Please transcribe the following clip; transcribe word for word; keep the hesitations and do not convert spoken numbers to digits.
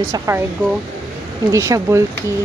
Sa cargo. Hindi siya bulky.